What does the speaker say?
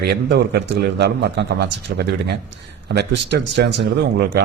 எந்த ஒரு கருத்துக்கள் இருந்தாலும் மறக்காம கமெண்ட் செக்ஷனில் பதிவிடுங்க. அந்த ட்விஸ்ட் அண்ட் டர்ன்ஸுங்கிறது உங்களுக்கு.